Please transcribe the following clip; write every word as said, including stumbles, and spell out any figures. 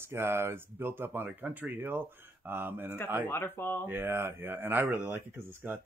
Uh, it's built up on a country hill. Um, and I, It's got the waterfall. Yeah, yeah. And I really like it because it's got